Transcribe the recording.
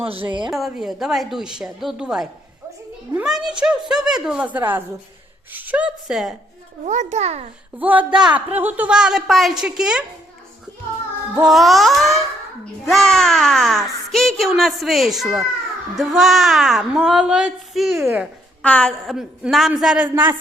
Ножи. Давай дуй ще, додувай. Нема нічого, все видула зразу. Що це? Вода. Вода. Приготували пальчики. Вода. Скільки у нас вийшло? Два. Молодці. А нам зараз нас.